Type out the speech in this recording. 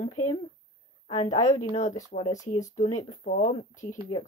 Him. And I already know this one as he has done it before, TTVX